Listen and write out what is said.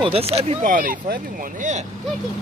That's everybody, for everyone, yeah.